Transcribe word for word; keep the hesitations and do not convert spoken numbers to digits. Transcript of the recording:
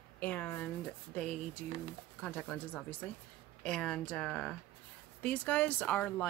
And they do contact lenses, obviously. And uh, these guys are like